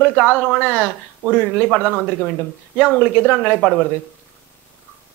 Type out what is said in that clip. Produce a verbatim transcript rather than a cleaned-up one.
உங்களுக்கு ஆதரவான ஒரு நிலைப்பாடு தானே வந்திருக்க வேண்டும். ஏன் உங்களுக்கு எதிரான நிலைப்பாடு வருது?